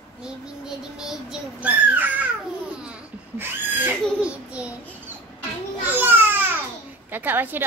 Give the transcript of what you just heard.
Living jadi meja pula ni. Jadi meja. Kakak baca doa.